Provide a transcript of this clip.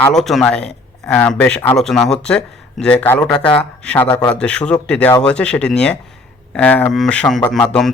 আলোচনায় বেশ আলোচনা হচ্ছে যে কালো টাকা সাদা করার যে সুযোগটি দেওয়া হয়েছে সেটি নিয়ে সংবাদ মাধ্যম।